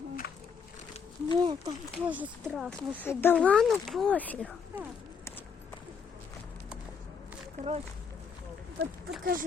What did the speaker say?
Ні, там тоже страшно. Да ладно, пофіг. Короче, вот покажи.